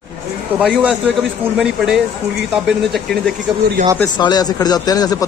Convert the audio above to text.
तो भाइयों वैसे तो कभी स्कूल में नहीं पढ़े, स्कूल की किताबें इन्होंने चक्के नहीं देखी कभी, और यहाँ पे साले ऐसे खड़े जाते हैं ना जैसे।